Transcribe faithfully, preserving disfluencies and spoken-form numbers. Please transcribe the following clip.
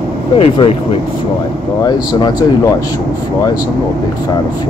Very, very quick flight, guys, and I do like short flights. I'm not a big fan of flights.